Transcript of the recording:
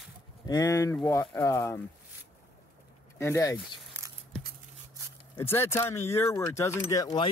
And eggs. It's that time of year where it doesn't get light.